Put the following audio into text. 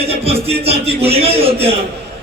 35 जाती गुन्हेगारी होत्या.